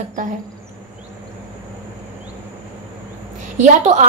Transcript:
सकता है। या तो।